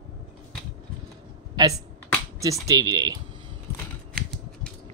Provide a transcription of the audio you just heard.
As this DVD.